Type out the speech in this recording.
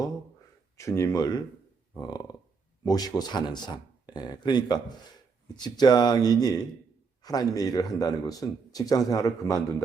주님을 모시고 사는 삶. 그러니까 직장인이 하나님의 일을 한다는 것은 직장 생활을 그만둔다.